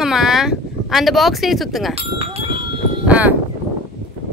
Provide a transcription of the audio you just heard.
ஆமா, அந்த பாக்ஸ்லேயே சுத்துங்க. ஆ.